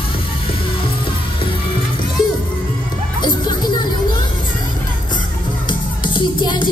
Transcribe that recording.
Is.